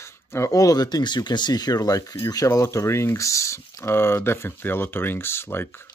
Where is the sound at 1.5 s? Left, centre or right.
Left.